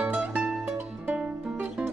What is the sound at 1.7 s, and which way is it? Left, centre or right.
Music, centre.